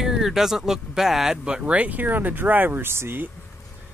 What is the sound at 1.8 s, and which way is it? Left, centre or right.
Speech, right.